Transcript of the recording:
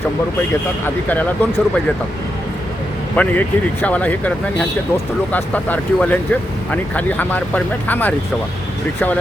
100 रुपये घेतात, अधिकाऱ्याला 200 रुपये घेतात. पण एकही रिक्षावाला हे करत नाही. आणि ह्यांचे दोस्त लोक असतात RTवाल्यांचे आणि खाली हमार परमिट, हमार रिक्षावाला. रिक्षावाल्या.